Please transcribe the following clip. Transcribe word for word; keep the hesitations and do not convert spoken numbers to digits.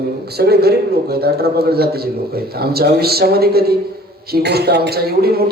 सगळे गरीब लोक आहेत, अठरा पगड जातीचे लोक आहेत. आमच्या आयुष्यामध्ये कधी ही गोष्ट आमच्या एवढी मोठी.